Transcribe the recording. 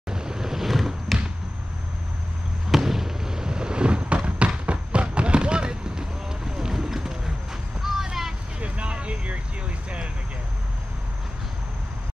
Not what I wanted. Oh, boy. Oh, that should have You have not hit your Achilles tendon again.